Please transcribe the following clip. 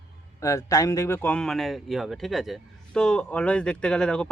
Time দেখবে কম মানে ইয়ে হবে, ঠিক আছে। তো অলওয়েজ দেখতে গেলে দেখো।